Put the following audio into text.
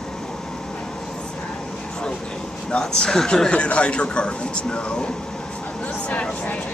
Propane. Not saturated hydrocarbons, no.